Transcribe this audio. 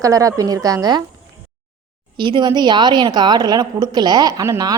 கலராக பின்னிருக்காங்க. இது வந்து யாரும் எனக்கு ஆர்டர்லாம் கொடுக்கல. ஆனால்.